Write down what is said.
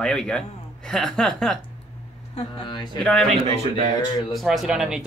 Here we go. You don't have any Funimation badge. Surprised you don't have any.